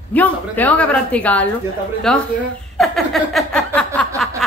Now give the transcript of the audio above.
Yo tengo que practicarlo. Ya está aprendiendo.